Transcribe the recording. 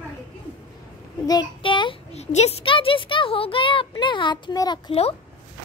देखते हैं, जिसका जिसका हो गया अपने हाथ में रख लो।